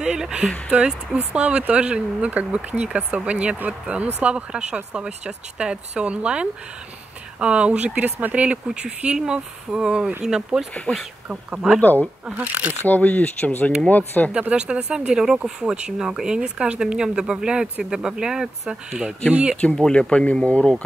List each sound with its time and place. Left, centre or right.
0.0 s speech: centre
8.6 s speech: centre
11.8 s speech: left
14.5 s speech: centre
19.5 s speech: centre